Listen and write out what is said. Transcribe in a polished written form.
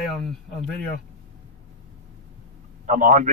On video. I'm on.